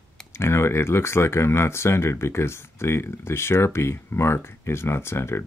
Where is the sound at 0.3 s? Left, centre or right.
Left.